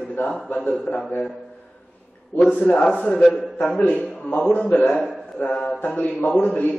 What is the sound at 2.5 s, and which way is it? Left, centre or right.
A man's voice, left.